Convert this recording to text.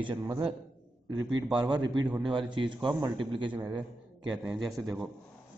मतलब रिपीट, बार बार रिपीट होने वाली चीज़ को हम मल्टीप्लिकेशन कहते हैं। जैसे देखो।